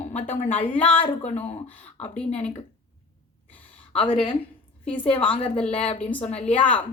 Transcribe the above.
மற்றவங்க நல்லா இருக்கணும் அப்படின்னு நினைக்கும். அவர் ஃபீஸே வாங்குறதில்ல அப்படின்னு சொன்னேன் இல்லையா?